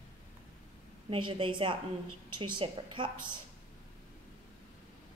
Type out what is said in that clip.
Measure these out in two separate cups.